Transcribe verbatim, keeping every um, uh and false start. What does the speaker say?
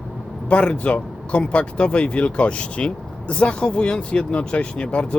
bardzo kompaktowej wielkości, zachowując jednocześnie bardzo